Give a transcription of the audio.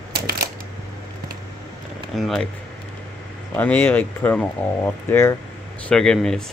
And like, let me like put them all up there. So give me a